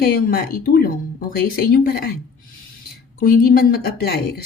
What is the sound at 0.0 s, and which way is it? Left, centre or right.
Speech, left.